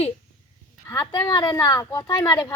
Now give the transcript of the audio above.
হাতে মারে না, কথায় মারে।